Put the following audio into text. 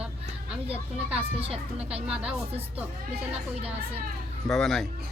আমি যতক্ষণে কাজ করি সেতক্ষণে খাই। মাটা অসুস্থ, বিছানা কইরা আছে। বাবা নাই?